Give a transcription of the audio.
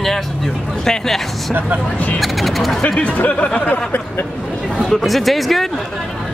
Ass dude. Pan ass. Does it taste good?